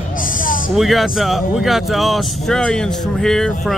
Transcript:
We got the Australians from here.